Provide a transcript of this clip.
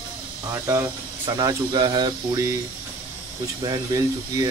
आटा सना चुका है, पूड़ी कुछ बहन बेल चुकी है।